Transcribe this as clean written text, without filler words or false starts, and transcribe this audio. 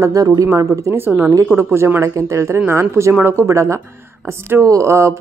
ಮಾಡೋದನ್ನ ರೂಢಿ ಮಾಡಿಬಿಡ್ತೀನಿ. ಸೊ ನನಗೆ ಕೂಡ ಪೂಜೆ ಮಾಡೋಕ್ಕೆ ಅಂತ ಹೇಳ್ತಾರೆ. ನಾನು ಪೂಜೆ ಮಾಡೋಕ್ಕೂ ಬಿಡಲ್ಲ ಅಷ್ಟು.